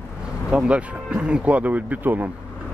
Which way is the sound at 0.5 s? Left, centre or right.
Centre.